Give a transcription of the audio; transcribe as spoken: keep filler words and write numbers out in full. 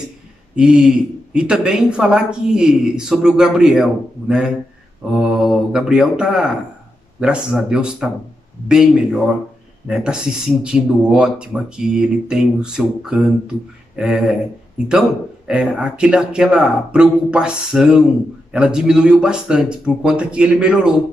E, e também falar que sobre o Gabriel, né? O Gabriel tá, graças a Deus, tá bem melhor, né? Tá se sentindo ótimo aqui, ele tem o seu canto. É, então, é, aquele, aquela preocupação, ela diminuiu bastante, por conta que ele melhorou.